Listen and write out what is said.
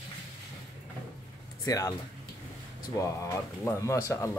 سير على الله، تبارك الله ما شاء الله.